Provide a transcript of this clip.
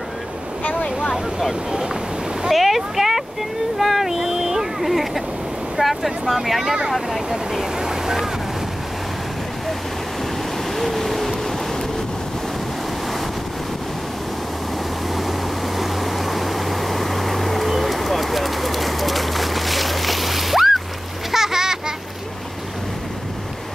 Emily, what? There's Grafton's mommy. Grafton's mommy. I never have an identity anymore. We can walk down to the little park.